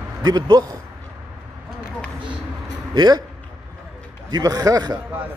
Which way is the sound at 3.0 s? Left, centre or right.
Right.